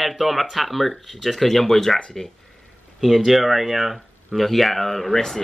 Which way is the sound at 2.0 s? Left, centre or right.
Left.